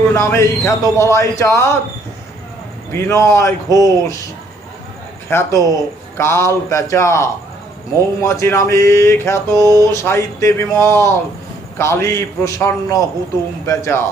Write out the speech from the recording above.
নামেই খ্যাত বলাই চাঁদ, বিনয় ঘোষ খ্যাত কাল পেঁচা, মৌমাছি নামে খ্যাত সাহিত্যে বিমল, কালী প্রসন্ন হুতুম পেঁচা।